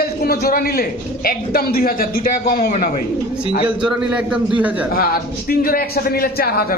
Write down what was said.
কোনো জোড়া নিলে একদম 2000, 2 টাকা কম হবে না ভাই। সিঙ্গেল জোড়া নিলে একদম 2000। হ্যাঁ, আর তিন জোড়া একসাথে নিলে 4000।